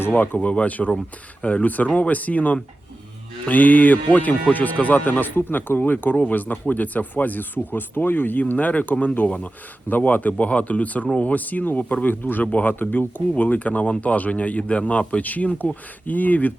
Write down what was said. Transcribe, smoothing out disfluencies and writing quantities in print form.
Злакове вечором люцернове сіно. І потім хочу сказати наступне: коли корови знаходяться в фазі сухостою, їм не рекомендовано давати багато люцернового сіну. Во-первых, дуже багато білку, велике навантаження йде на печінку і